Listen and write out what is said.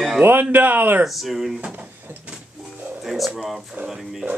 $1 soon. Thanks, Rob, for letting me.